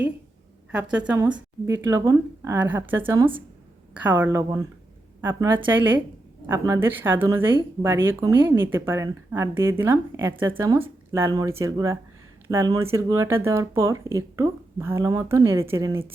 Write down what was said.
Half চা চামচ bit লবণ আর হাফ চা চামচ খাওয়ার লবণ। আপনারা চাইলে আপনাদের স্বাদ অনুযায়ী বাড়িয়ে কমিয়ে নিতে পারেন। আর দিয়ে দিলাম 1 চা চামচ লাল মরিচের গুঁড়া। লাল মরিচের গুঁড়াটা দেওয়ার পর একটু ভালো মতো নেড়ে চেড়ে নিচ্ছি।